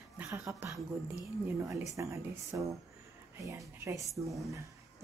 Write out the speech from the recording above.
Nakakapagod din, alis ng alis. So, ayan, rest muna.